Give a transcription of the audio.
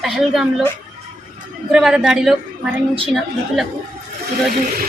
పహల్గాంలో ఉగ్రవాద దాడిలో మరణించిన మృతులకు ఈరోజు.